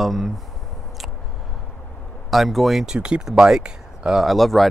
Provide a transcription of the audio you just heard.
I'm going to keep the bike. I love riding.